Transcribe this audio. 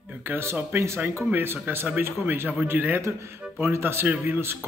Eu quero só pensar em comer, só quero saber de comer. Já vou direto pra onde tá servindo os